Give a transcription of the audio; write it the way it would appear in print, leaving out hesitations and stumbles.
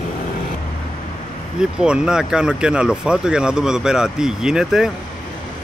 Λοιπόν, να κάνω και ένα λοφάτο για να δούμε εδώ πέρα τι γίνεται.